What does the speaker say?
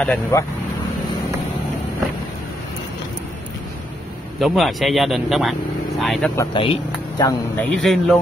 Đình quá. Đúng rồi, xe gia đình các bạn, xài rất là kỹ, trần nỉ zin luôn.